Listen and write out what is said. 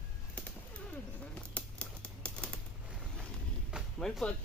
เหมือนเปิด